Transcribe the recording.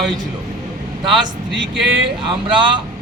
হয়েছিল। তার স্ত্রীকে আমরা